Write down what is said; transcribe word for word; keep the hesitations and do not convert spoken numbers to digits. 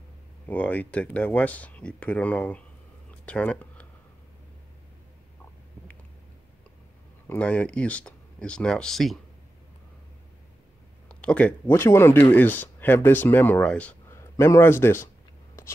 Well, you take that west, you put it on, turn it. Now your east is now C. Okay, what you wanna do is have this memorized. Memorize this.